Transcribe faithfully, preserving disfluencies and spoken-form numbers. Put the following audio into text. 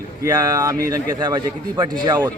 की आम्ही लंके साहेबाच्या किती पाठीशी आहोत.